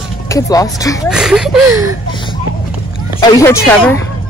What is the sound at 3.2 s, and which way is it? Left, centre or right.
Speech, centre.